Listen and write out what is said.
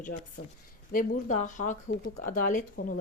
Olacaksın. Ve burada hak, hukuk, adalet konuları.